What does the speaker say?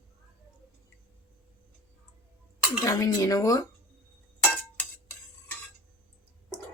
এটা আমি নিয়ে নেবো।